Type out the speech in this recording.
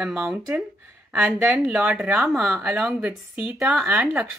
Mountain, and then Lord Rama along with Sita and Lakshmana.